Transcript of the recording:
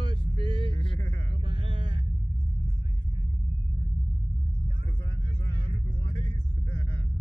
Bitch. Is that under the waist?